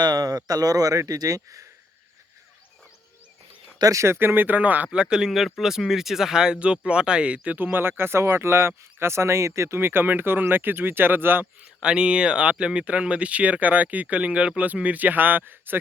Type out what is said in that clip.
तलवार व्हरायटीचे. तर शेतकरी मित्रांनो, आपला कलिंगड प्लस मिरचीचा हा जो प्लॉट आहे ते तुम्हाला कसा वाटला, कसा नाही, ते तुम्ही कमेंट करून नक्कीच विचारत जा आणि आपल्या मित्रांमध्ये शेअर करा की कलिंगड प्लस मिरची हा.